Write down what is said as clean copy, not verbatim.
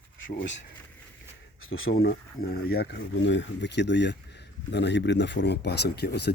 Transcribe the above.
Що ось стосовно, як воно викидає дана гібридна форма пасинки. Оце.